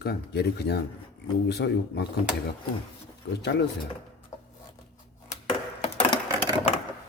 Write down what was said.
그러니까 얘를 그냥 여기서 요만큼 돼갖고 그걸 자르세요.